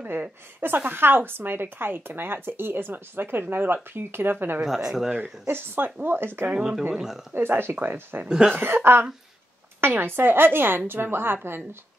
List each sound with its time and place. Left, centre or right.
0.0 s a woman's voice: right
4.6 s speech: centre
6.0 s a woman's voice: right
6.9 s speech: centre
7.3 s a woman's voice: right